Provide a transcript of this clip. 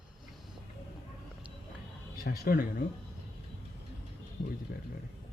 শ্বাস করে না কেন? ওই যে ব্যাট।